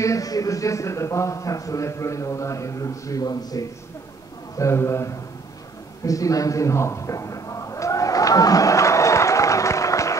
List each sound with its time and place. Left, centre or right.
0.0 s a man's voice: left
4.6 s a man's voice: left
6.0 s a sound: left